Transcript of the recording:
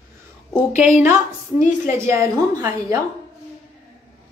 وكاينه السنيسله ديالهم ها هي.